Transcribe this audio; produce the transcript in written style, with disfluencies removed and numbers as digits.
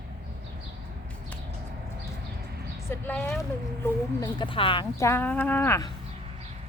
เสร็จแล้วหนึ่งหลุมหนึ่งกระถางจ้า